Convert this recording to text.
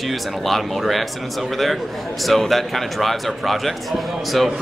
Issues and a lot of motor accidents over there. So that kind of drives our project. So.